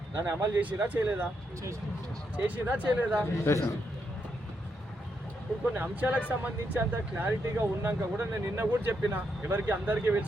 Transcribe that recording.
దాన్ని అమలు చేసిరా చేయలేదా? చేసిరా చేయలేదా? ఇప్పుడు కొన్ని అంశాలకు సంబంధించి అంత క్లారిటీగా ఉన్నాక కూడా నేను నిన్న కూడా చెప్పిన ఎవరికి అందరికీ.